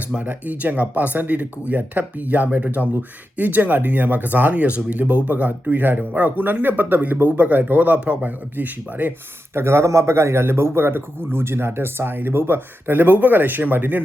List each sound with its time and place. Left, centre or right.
0.1 s speech: right
9.6 s a man's voice: right